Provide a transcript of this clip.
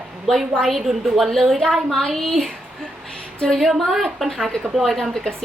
ไวๆด่วนๆเลยได้ไหม เจอเยอะมากปัญหาเกี่ยวกับรอยดำเกี่ยวกับ